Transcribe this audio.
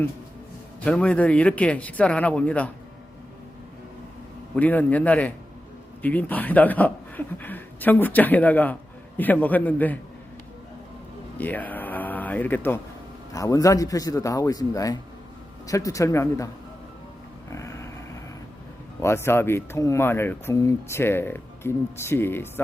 젊은이들이 이렇게 식사를 하나 봅니다. 우리는 옛날에 비빔밥에다가 청국장에다가 이래 먹었는데, 이야, 이렇게 또 다 원산지 표시도 다 하고 있습니다. 철두철미합니다. 와사비, 통마늘, 궁채, 김치,